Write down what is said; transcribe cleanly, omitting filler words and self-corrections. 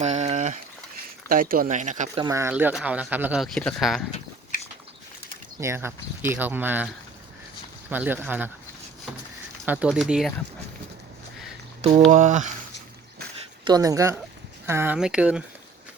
มา ได้ตัวไหนนะครับ ก็มาเลือกเอานะครับ แล้วก็คิดราคา เนี่ยครับพี่เขามาเลือกเอานะครับ เอาตัวดีๆนะครับ ตัวหนึ่งก็ ไม่เกิน